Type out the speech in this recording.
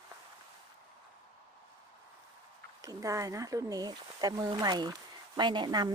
กินได้นะรุ่นนี้แต่มือใหม่ไม่แนะนำ